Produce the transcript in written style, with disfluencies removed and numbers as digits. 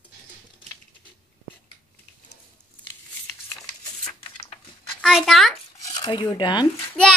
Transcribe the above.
I done? Are you done? Yeah.